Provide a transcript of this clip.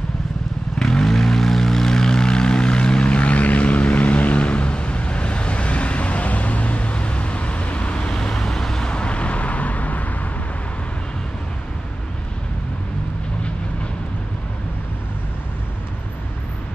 (no speech)